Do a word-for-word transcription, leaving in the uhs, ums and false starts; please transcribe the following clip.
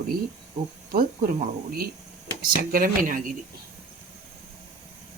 പൊടി, ഉപ്പ്, കുരുമുളക് പൊടി, ശകലം വിനാഗിരി.